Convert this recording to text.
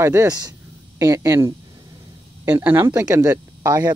This, and I'm thinking that I have.